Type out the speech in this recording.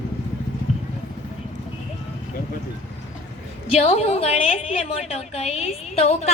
જો હું ગણેશને મોટો કહીશ તો.